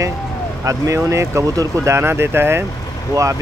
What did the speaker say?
आदमियों ने कबूतर को दाना देता है, वो।